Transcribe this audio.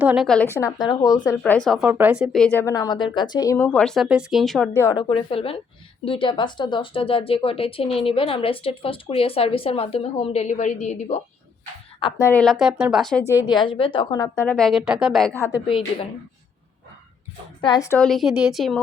ধরনের কালেকশন আপনারা wholesale price, offer প্রাইসে পেয়ে যাবেন আমাদের কাছে। ইমো হোয়াটসঅ্যাপে স্ক্রিনশট দিয়ে অর্ডার করে ফেলবেন। 2টা, 5টা, 10টা, যার যে কয়টা ইচ্ছে নিয়ে নেবেন। আমরা stayed fast courier সার্ভিসের মাধ্যমে হোম ডেলিভারি দিয়ে দিব। আপনার এলাকায় আপনার বাসায় যেয়ে দিয়ে আসবে, তখন আপনারা ব্যাগের টাকা ব্যাগ হাতে পেয়ে দিবেন। প্রাইসটাও লিখে দিয়েছি। ইমো।